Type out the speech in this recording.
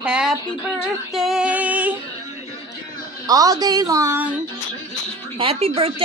Happy birthday. All day long. Happy birthday.